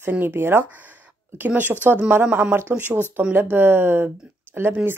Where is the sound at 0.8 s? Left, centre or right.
Right.